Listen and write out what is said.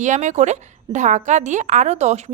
মিডিয়ামে করে ঢাকা দিয়ে আরও 10।